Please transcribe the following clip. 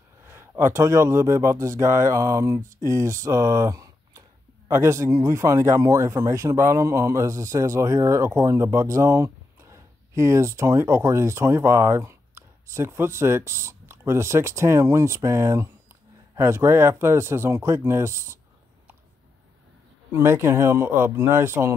I told you all a little bit about this guy. He's I guess we finally got more information about him. As it says here, according to BuckZone, he is 20. Of course, he's 25, 6'6", with a 6'10" wingspan, has great athleticism, quickness, making him nice on